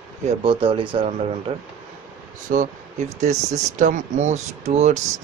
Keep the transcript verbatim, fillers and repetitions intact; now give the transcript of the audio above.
Here both the values are under hundred. So if this system moves towards